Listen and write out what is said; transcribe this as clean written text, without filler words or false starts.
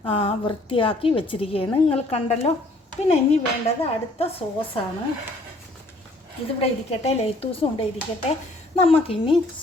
വൃത്തിയാക്കി വെച്ചിരിക്കുകയാണ്. നിങ്ങൾ കണ്ടല്ലോ. പിന്നെ ഇനി വേണ്ടത് അടുത്ത സോസാണ്. ഇതിവിടെ ഇരിക്കട്ടെ, ലെറ്റൂസും ഇവിടെ ഇരിക്കട്ടെ. നമുക്കിനി